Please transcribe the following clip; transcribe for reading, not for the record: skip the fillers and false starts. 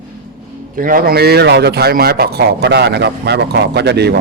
จริงแล้วตรงนี้เราจะใช้ไม้ประขอบก็ได้นะครับ ไม้ประขอบก็จะดีกว่า